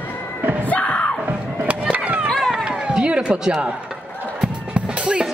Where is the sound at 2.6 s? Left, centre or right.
Centre.